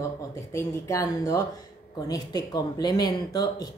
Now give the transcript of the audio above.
O te está indicando con este complemento es